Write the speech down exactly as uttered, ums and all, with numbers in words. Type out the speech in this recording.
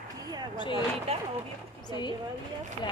Aquí aguardadita, obvio, porque ya Sí. lleva días.